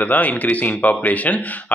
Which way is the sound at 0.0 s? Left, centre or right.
Left.